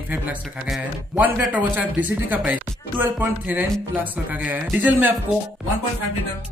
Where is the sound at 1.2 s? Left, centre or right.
Centre.